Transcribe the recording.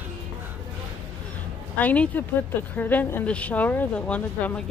I need to put the curtain in the shower, the one that Grandma gave.